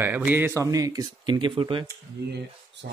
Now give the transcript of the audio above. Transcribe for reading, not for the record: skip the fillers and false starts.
है भैया ये सामने किन के फोटो है? ये।